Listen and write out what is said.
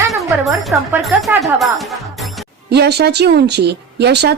नंबरवर संपर्क साधावा. यशाची उंची यशात.